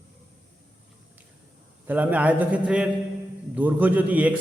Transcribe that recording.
তাহলে আমি আয়তক্ষেত্রের দৈর্ঘ্য যদি এক্স।